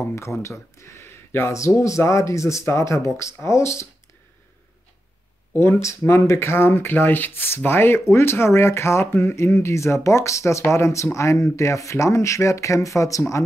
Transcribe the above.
Konnte. Ja, so sah diese Starterbox aus. Und man bekam gleich zwei Ultra-Rare-Karten in dieser Box. Das war dann zum einen der Flammenschwertkämpfer, zum anderen